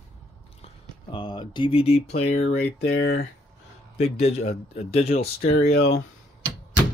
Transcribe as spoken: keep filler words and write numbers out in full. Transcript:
Uh, D V D player right there. Big dig-, uh, a digital stereo.